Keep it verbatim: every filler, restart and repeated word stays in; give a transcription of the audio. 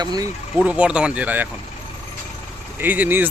আমি পূর্ব বর্ধমান জেলায় এখন। এই যে নিচ।